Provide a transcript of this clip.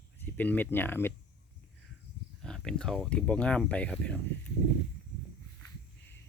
สิเป็นเม็ดหญ้าเม็ด เป็นเขาที่บ่งามไปครับพี่น้อง